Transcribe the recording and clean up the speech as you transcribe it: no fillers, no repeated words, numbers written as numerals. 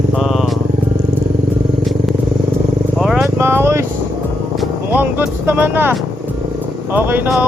Oh. Alright mga kuys, mukhang goods naman na. Okay na.